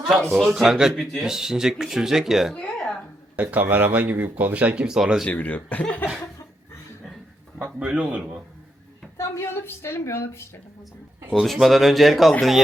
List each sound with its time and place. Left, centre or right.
0.1 s speech: centre
2.6 s a sound: centre
3.3 s speech: right
5.2 s speech: centre
7.9 s speech: centre
9.1 s a woman's voice: left
11.3 s speech: centre